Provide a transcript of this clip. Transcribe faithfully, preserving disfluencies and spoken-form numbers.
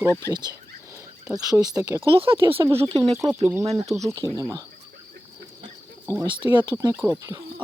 Кроплять. Так що ось таке. Коло хати я в себе жуків не кроплю, бо в мене тут жуків нема. Ось, то я тут не кроплю.